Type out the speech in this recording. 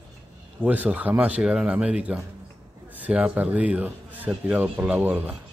Huesos jamás llegarán a América, se ha perdido, se ha tirado por la borda.